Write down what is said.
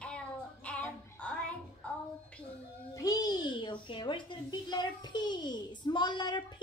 L, M, N, O, P. P. Okay, where's the big letter P? Small letter P.